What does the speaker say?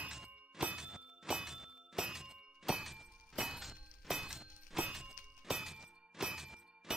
(no speech)